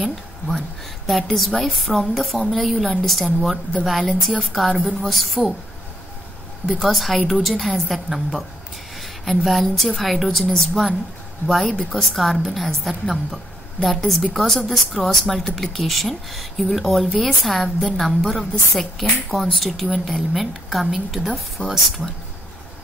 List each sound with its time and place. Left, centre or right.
1.0 s a woman's voice: centre
6.8 s a woman's voice: centre
8.9 s a sound: centre
9.4 s a woman's voice: centre
21.6 s speech: right